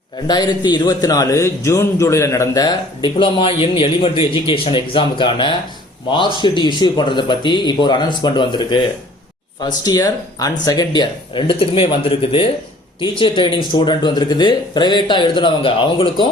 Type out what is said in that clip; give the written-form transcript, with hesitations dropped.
2024 June ஜூலையில் நடந்த diploma in elementary education எக்ஸாமுக்கான mark sheet issue பண்ணுறதை பற்றி இப்போ ஒரு அனௌன்ஸ்மெண்ட் வந்திருக்கு. First year and second year ரெண்டுத்துக்குமே வந்திருக்குது. Teacher training student வந்திருக்குது. பிரைவேட்டாக எழுதுனவங்க அவங்களுக்கும்.